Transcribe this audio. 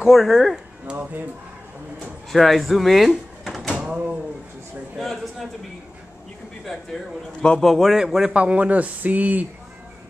Record her? No, him. Should I zoom in? No, just right there. No, it doesn't have to be. You can be back there whenever you But what if I want to see?